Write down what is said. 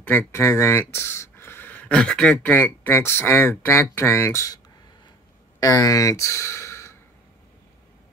And.